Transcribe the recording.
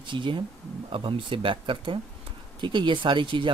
चीज़ें हैं। अब हम इसे बैक करते हैं, ठीक है। ये सारी चीज़ें।